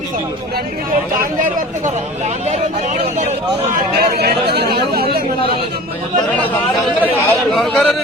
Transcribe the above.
ആൾക്കാരെ.